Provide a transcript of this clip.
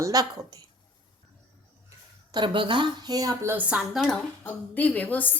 दाखवते. तर बघा, हे आपलं सांदणं अगदी व्यवस्थित.